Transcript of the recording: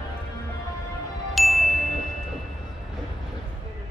(no speech)